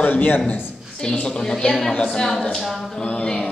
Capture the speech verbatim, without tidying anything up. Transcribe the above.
El viernes, que nosotros Sí, el viernes no tenemos la no sé a dónde camioneta. se va, no tengo ni idea.